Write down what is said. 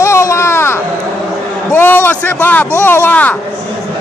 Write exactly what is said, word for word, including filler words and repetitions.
Boa! Boa, Seba, boa!